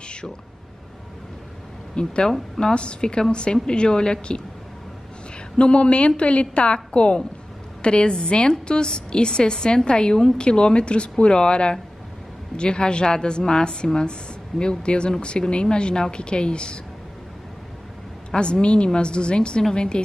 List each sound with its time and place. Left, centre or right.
2.0 s a woman's voice: left
5.6 s a woman's voice: left
18.3 s a woman's voice: left